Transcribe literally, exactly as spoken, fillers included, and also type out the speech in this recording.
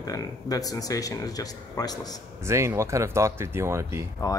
And that sensation is just priceless. Zain, what kind of doctor do you want to be? Oh,